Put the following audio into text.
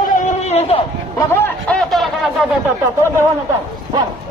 La kwah, oh, to la kwah, to, to, to, to, to, to, to. Wan.